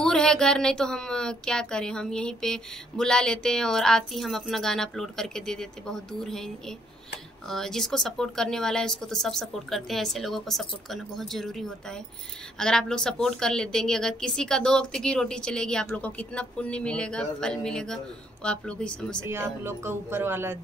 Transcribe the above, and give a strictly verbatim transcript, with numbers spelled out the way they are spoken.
दूर है घर, नहीं तो हम क्या करें, हम यहीं पे बुला लेते हैं और आती हम अपना गाना अपलोड करके दे देते। बहुत दूर हैं ये। जिसको सपोर्ट करने वाला है उसको तो सब सपोर्ट करते हैं, ऐसे लोगों को सपोर्ट करना बहुत ज़रूरी होता है। अगर आप लोग सपोर्ट कर ले देंगे, अगर किसी का दो वक्त की रोटी चलेगी, आप लोग को कितना पुण्य मिलेगा, फल मिलेगा, वो आप लोग ही समझ सकते हैं। आप लोग का ऊपर वाला।